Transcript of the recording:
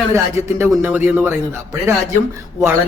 രാജ്യത്തിന്റെ ഉന്നതി എന്ന് പറയുന്നത്. അപ്പോഴേ രാജ്യം വളരും.